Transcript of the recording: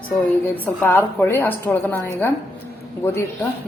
So ಈಗ ಇದು ಸ್ವಲ್ಪ ಆರ್ಕೊಳ್ಳಿ. ಅಷ್ಟರೊಳಗೆ ನಾನೀಗ ಗೋಧಿ ಹಿಟ್ಟು.